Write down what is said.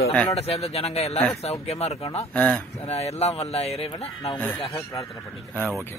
நம்மளோட சேர்ந்த ஜனங்க எல்லாரும் சௌக்கியமா இருக்கணும். எல்லாம் வல்ல இறைவனை நான் உங்களுக்காக பிரார்த்தனை பண்ணிக்கிறேன். ஓகே.